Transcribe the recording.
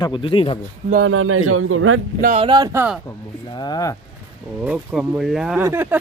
থাকবো, দুজনেই থাকবো। না না না, এসব আমি করবো না, না না না। কমলা, ও কমলা।